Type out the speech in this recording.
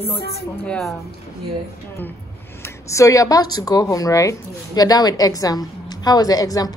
Lot from us. Yeah. So you're about to go home, right? Yeah. You're done with exam. How was the exam?